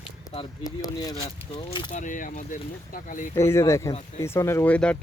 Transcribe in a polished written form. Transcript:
তার ভিডিও নিয়ে ব্যস্ত। ওই পারে আমাদের মুস্তাক আলী। এই যে দেখেন পিছনের ওয়েদার।